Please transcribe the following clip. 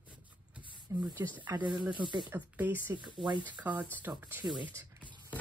And we've just added a little bit of basic white cardstock to it.